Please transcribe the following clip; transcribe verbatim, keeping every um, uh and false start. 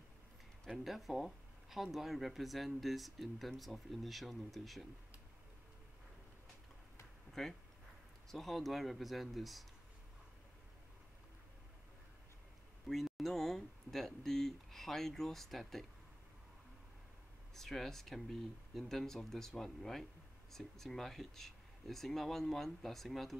And therefore, how do I represent this in terms of initial notation? Okay, so how do I represent this? We know that the hydrostatic stress can be in terms of this one, right? Sigma H is sigma one one plus sigma two.